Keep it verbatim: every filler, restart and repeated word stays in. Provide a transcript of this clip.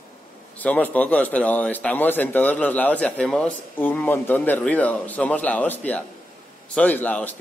Somos pocos, pero estamos en todos los lados y hacemos un montón de ruido. Somos la hostia. Sois la hostia.